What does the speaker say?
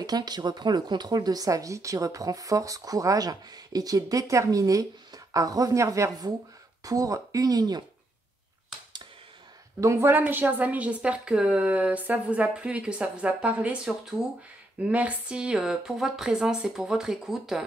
Quelqu'un qui reprend le contrôle de sa vie, qui reprend force, courage et qui est déterminé à revenir vers vous pour une union. Donc voilà mes chers amis, j'espère que ça vous a plu et que ça vous a parlé surtout. Merci pour votre présence et pour votre écoute.